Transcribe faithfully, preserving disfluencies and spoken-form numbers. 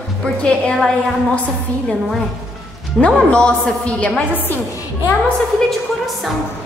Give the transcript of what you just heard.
Porque ela é a nossa filha, não é? Não a nossa filha, mas assim, é a nossa filha de coração.